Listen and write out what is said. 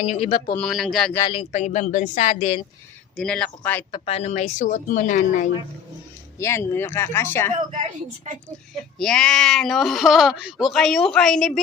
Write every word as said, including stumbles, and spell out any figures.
Yung iba po, mga nanggagaling pang ibang bansa din. Dinala ko kahit papano may suot mo, nanay. Yan, nakakasya. Yan, oh. Ukay-ukay ni.